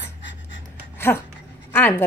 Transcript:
Huh. I'm